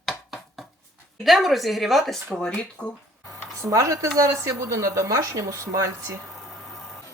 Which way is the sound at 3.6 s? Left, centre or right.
Right.